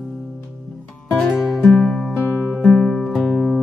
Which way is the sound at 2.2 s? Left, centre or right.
Left.